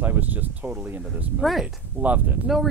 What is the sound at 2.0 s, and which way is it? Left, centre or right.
Speech, right.